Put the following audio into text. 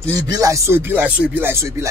E be like so, e be like so, e be like so, e be like.